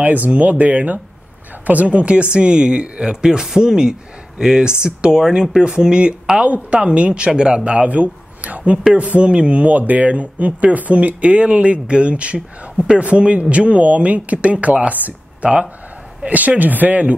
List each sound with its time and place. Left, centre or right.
0.0 s speech: right
12.4 s speech: centre
13.0 s speech: right
16.3 s speech: right